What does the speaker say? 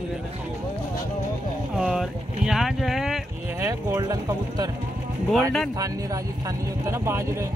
और यहाँ जो है ये है गोल्डन कबूतर। गोल्डन राजस्थानी जो होता है ना बाजरे।